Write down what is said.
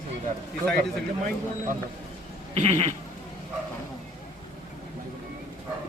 ती सायड सगळी.